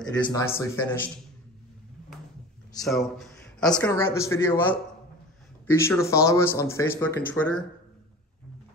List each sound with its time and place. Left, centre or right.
0.3 s speech: centre
2.9 s speech: centre